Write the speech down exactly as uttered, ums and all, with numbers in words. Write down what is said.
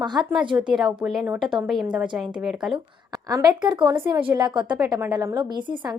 మహాత్మా జ్యోతిరావు పూలే నూట తొంభై ఎనిమిదవ జయంతి వేడుకలు అంబేద్కర్ కోనసీమ జిల్లా కొత్తపేట మండలంలో బీసీ.